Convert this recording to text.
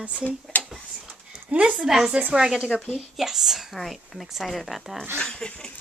Messy. And this is the bathroom. Oh, is this where I get to go pee? Yes. All right, I'm excited about that.